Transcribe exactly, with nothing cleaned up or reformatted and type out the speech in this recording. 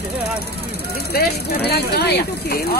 Peixe bonito, olha.